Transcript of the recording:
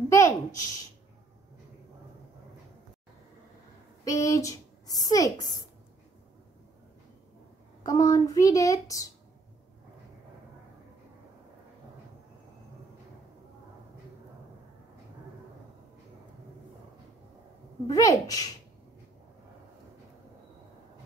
Bench. Page 6. Come on, read it. Bridge.